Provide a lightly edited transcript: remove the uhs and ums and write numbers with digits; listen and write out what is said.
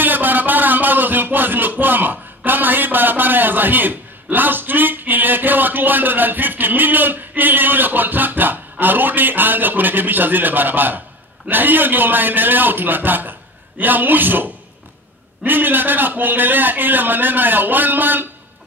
Zile barabara ambazo zilikuwa zimekwama kama hii barabara ya Zahir, last week iliwekewa 250 million ili yule contractor arudi aanze kurekebisha zile barabara, na hiyo ndio maendeleo tunataka. Ya mwisho, mimi nataka kuongelea ile maneno ya one man.